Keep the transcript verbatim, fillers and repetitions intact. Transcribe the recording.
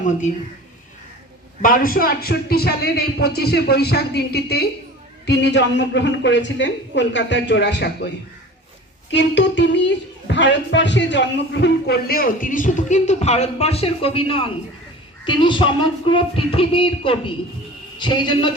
জন্মদিন। বারোশো আটষট্টি সালের এই পঁচিশে বৈশাখ দিনটিতেই তিনি জন্মগ্রহণ করেছিলেন কলকাতার জোড়াসাঁকোয়। কিন্তু তিনি ভারতবর্ষে জন্মগ্রহণ করলেও তিনি শুধু কিন্তু ভারতবর্ষের কবি নন, তিনি সমগ্র পৃথিবীর কবি। সেই জন্য।